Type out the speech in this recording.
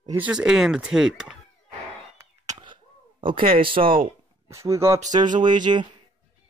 He's just eating the tape. Okay, so should we go upstairs, Luigi?